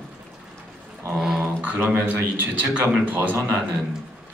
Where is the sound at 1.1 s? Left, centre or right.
Centre.